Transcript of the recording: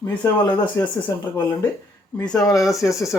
మీ సేవ లేదా సిఎస్సి సెంటర్కి వెళ్ళండి. మీ సేవ లేదా సిఎస్సి.